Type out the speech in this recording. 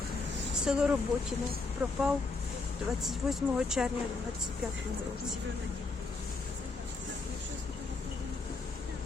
Село Роботине, пропав 28 червня 2025 році.